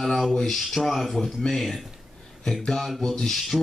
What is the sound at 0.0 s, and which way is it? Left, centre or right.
Speech, centre.